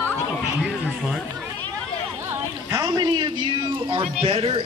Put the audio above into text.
Oh, computers are fun. How many of you are better